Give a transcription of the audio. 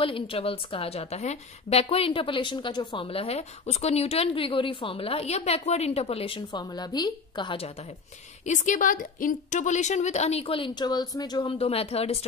Intervals कहा जाता है। बैकवर्ड इंटरपोलेशन का जो फॉर्मूला है उसको Newton Gregory formula या backward interpolation formula भी कहा जाता है। इसके बाद interpolation with unequal intervals में जो हम दो मेथड